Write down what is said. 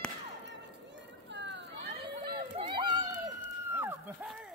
That was bad.